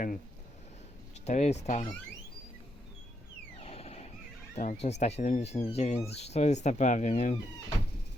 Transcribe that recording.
400. Tam 379, 400 prawie, nie?